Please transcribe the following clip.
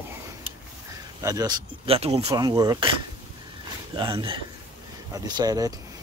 I just got home from work and I decided